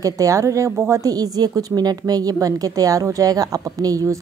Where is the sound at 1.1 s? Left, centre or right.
Right.